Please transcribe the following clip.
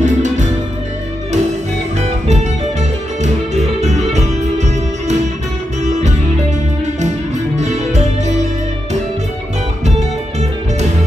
(no speech)